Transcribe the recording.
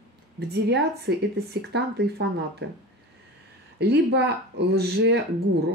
В девиации это сектанты и фанаты. Либо лже-гуру.